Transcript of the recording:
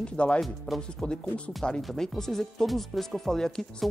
Da live para vocês poderem consultarem também. Vocês verem que todos os preços que eu falei aqui são